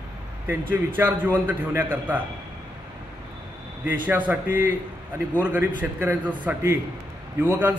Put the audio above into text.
त्यांचे विचार जिवंत ठेवण्याकरता देशासाठी आणि गोरगरीब शेतकऱ्यांसाठी युवकांसाठी.